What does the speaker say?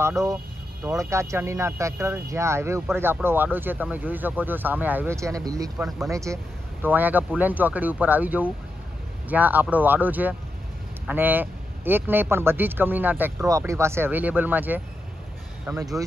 વાડો Dholka ચંડીના tractor, જ્યાં highway ઉપર જ આપણો વાડો છે. તમે જોઈ શકો છો સામે હાઈવે છે અને બિલ્ડિંગ પણ બને છે. તો અહીંયા આગળ પુલેન ચોકડી ઉપર આવી જવું, જ્યાં આપણો વાડો છે. અને એક નહીં પણ બધી જ કંપનીના ટ્રેક્ટરો આપણી પાસે અવેલેબલમાં છે. તમે જોઈ.